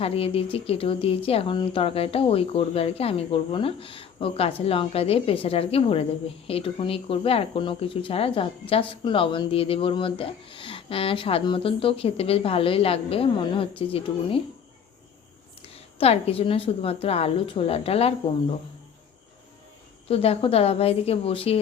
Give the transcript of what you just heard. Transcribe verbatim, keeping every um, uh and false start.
ছাড়িয়ে দিয়েছি, কেটেও দিয়েছি। এখন তরকারিটা ওই করবে আর কি, আমি করবো না। ও কাঁচা লঙ্কা দিয়ে প্রেসার আর কি ভরে দেবে, এইটুকুনি করবে, আর কোনো কিছু ছাড়া জাস্ট লবণ দিয়ে দেবো ওর মধ্যে স্বাদ মতন। তো খেতে বেশ ভালোই লাগবে মনে হচ্ছে যেটুকুনি। তো আর কিছু না, শুধুমাত্র আলু, ছোলার ডাল আর কুমড়ো। তো দেখো দাদাভাই দিকে বসিয়ে।